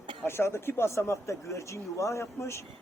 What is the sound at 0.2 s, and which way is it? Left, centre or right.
Speech, left.